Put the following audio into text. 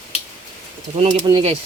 Sa tunog gyud ni, guys.